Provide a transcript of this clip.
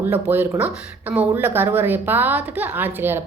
உள்ளே போயிருக்கணும். நம்ம உள்ள கருவறையை பார்த்துட்டு ஆஞ்சநேயரை.